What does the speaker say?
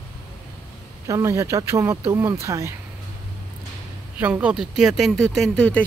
Cho nó cho chua một tú mình xài. Rong câu thì tia tên tư.